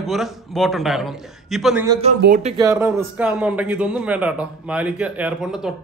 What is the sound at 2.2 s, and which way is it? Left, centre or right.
Speech, right.